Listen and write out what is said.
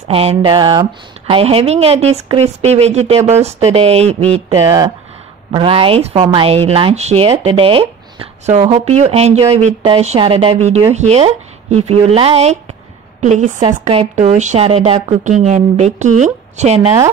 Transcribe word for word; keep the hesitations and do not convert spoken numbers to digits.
And uh, I having uh, these crispy vegetables today with uh, rice for my lunch here today. So hope you enjoy with the Sharadha video here. If you like, please subscribe to Sharadha Cooking and Baking channel.